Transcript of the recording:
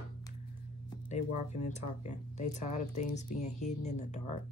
They walking and talking. They tired of things being hidden in the dark.